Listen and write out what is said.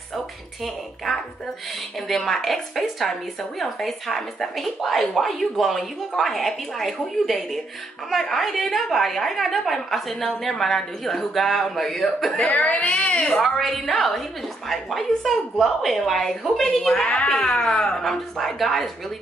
So content and God and stuff. And then my ex FaceTimed me, so we on FaceTime and stuff. And he like, why you glowing? You look all happy. Like, who you dating? I'm like, I ain't dating nobody. I ain't got nobody. I said, no, never mind, I do. He like, who God? I'm like, yep. There it is. You already know. He was just like, why you so glowing? Like, who making you happy? And I'm just like, God is really